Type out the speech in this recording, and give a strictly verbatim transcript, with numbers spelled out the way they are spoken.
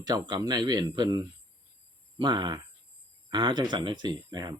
เจ้ากรรมนายเวรเพิ่น มา หาจังสันจังสี่นะครับ